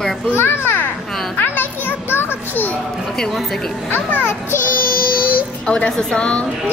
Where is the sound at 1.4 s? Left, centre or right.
Left.